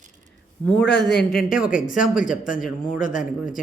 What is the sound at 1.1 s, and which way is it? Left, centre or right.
Speech, left.